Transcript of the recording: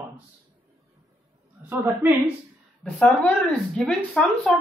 So that means the server is giving some sort